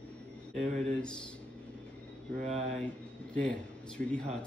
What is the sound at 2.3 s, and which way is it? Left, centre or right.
Speech, right.